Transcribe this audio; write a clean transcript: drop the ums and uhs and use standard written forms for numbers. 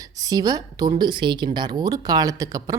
சிவ தொண்டு செய்கின்றார். ஒரு காலத்துக்கு அப்புறம்.